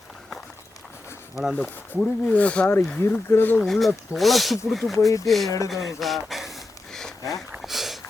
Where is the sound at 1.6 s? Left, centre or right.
Centre.